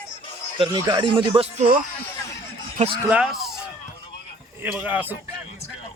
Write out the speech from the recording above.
तर मी गाडीमध्ये बसतो फर्स्ट क्लास. हे बघा असं.